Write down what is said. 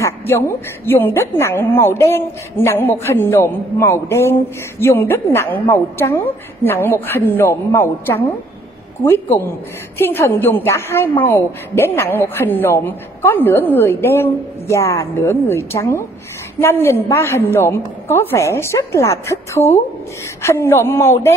Hạt giống dùng đất nặng màu đen nặn một hình nộm màu đen, dùng đất nặng màu trắng nặn một hình nộm màu trắng. Cuối cùng, thiên thần dùng cả hai màu để nặn một hình nộm có nửa người đen và nửa người trắng. Nam nhìn ba hình nộm có vẻ rất là thích thú. Hình nộm màu đen.